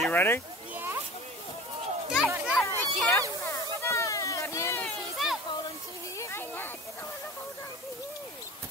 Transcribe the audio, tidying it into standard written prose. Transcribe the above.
You ready? Yeah. Don't drop the camera. You got handles here to hold on to here if you want. I want to hold on to you.